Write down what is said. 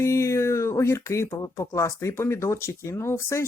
І огірки покласти, і помідорчики, ну все.